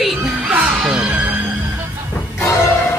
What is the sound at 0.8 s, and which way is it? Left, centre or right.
Speech, centre.